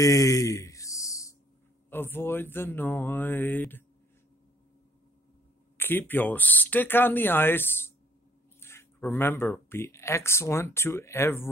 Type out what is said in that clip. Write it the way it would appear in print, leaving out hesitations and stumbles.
Peace. Avoid the Noid. Keep your stick on the ice. Remember, be excellent to everyone.